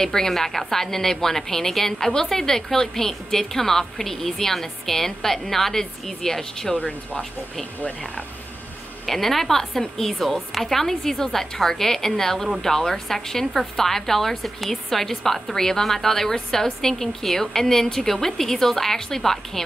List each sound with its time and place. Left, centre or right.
0.0 s a woman's voice: centre
0.3 s a woman's voice: centre
9.0 s a woman's voice: centre
10.1 s a woman's voice: centre